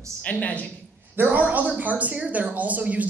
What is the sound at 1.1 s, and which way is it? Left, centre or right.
A woman's voice, right.